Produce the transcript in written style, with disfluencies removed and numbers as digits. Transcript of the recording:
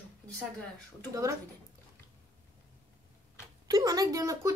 Gdje sad gledaš, u tu Dobro. kuću ide. Tu ima negdje ona kuća.